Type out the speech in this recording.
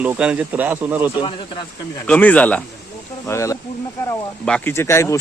लोकांना जे त्रास होणार होतं त्रास कमी झाला. कमी झाला बघायला. पूर्ण करावा. बाकीचे काय गोष्टी.